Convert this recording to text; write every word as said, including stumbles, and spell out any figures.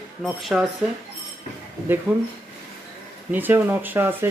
নকশা আছে, দেখুন নিচেও নকশা আছে।